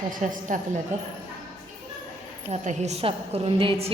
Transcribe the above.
तशाच टाकल्या. तर आता हे साफ करून द्यायची.